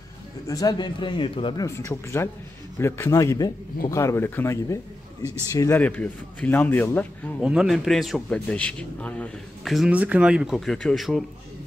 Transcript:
Özel bir emprenye yapıyorlar, biliyor musun? Çok güzel. Böyle kına gibi. Kokar böyle kına gibi. Şeyler yapıyor Finlandiyalılar. Onların emprenyesi çok değişik. Anladım. Kırmızı kına gibi kokuyor. Şu.